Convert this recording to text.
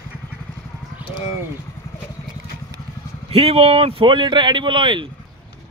He won 4 liter edible oil.